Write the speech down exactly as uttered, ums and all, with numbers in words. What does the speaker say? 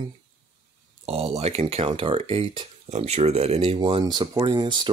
All I can count are eight. I'm sure that anyone supporting this story.